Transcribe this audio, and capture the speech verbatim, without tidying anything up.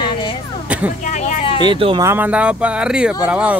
Y tu mamá mandaba para arriba, para abajo.